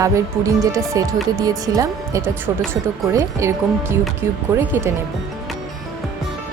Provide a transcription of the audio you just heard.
ডাবের পুডিং যেটা সেট হতে দিয়েছিলাম, এটা ছোট ছোট করে এরকম কিউব কিউব করে কেটে নেব।